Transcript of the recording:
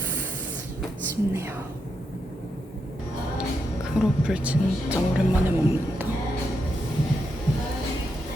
싶네요. 크로플 진짜 오랜만에 먹는다.